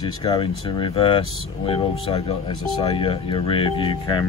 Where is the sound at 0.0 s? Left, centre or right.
Centre.